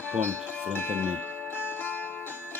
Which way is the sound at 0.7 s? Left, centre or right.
Left.